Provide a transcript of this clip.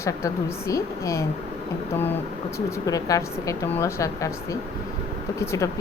শাকটা ধুইছি, একদম কুচি কুচি করে কাটছি, কেটে মূলা শাক কাটছি। তো কিছুটা।